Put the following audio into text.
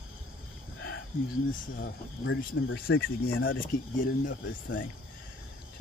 Using this British number 6 again. I just can't get enough of this thing.